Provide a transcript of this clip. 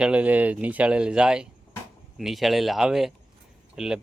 નિશાળે જાય, નિશાળે આવે એટલે.